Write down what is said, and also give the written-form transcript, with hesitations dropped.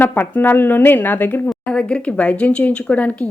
పట్టణాల్లోనే నా దగ్గరికి వైద్యం చేయించుకోవడానికి.